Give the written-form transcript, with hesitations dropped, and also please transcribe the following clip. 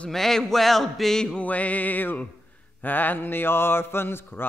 May well bewail, and the orphans cry.